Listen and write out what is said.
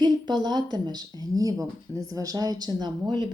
Кіль палатимеш гнівом, незважаючи на мольби.